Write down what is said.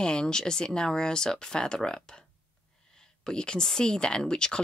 Change as it narrows up further up. But you can see then which colour.